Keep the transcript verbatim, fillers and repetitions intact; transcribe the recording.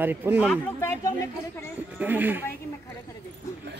हमारी पूनम। आप लोग बैठ जाओ, मैं खड़े खड़े करवाएगी, मैं खड़े खड़े देखती हूँ।